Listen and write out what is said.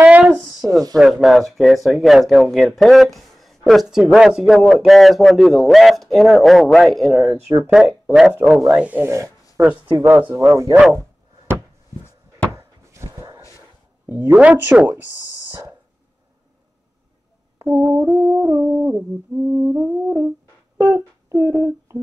This is Fresh Master Case, so you guys gonna get a pick. First two votes, you guys want to do the left inner or right inner? It's your pick, left or right inner. First two votes is where we go. Your choice.